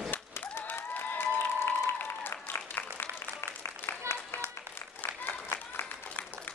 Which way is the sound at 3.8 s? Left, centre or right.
Left.